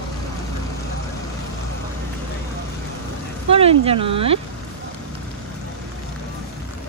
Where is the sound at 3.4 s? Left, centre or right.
Right.